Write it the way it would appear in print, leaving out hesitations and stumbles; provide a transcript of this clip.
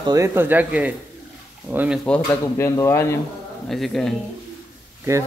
Toditos, ya que hoy mi esposa está cumpliendo años, así que.